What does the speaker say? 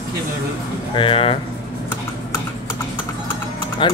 系啊。啊。